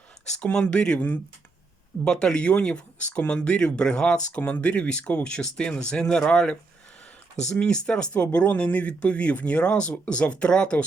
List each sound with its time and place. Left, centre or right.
0.3 s speech: centre